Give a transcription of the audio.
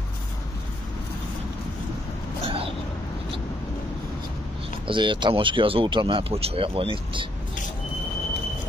Azért jöttem most ki az útra, mert pocsolya van itt.